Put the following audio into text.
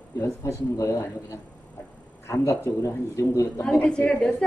연습하시는 거예요? 아니면 그냥 감각적으로 한 이 정도였던 것 같아요? 근데 제가 몇